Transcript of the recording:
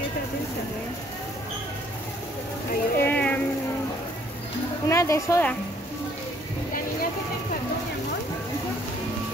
Una de soda. La niña que te encargó, mi amor.